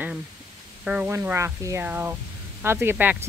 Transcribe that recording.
Erwin Raphael. I'll have to get back to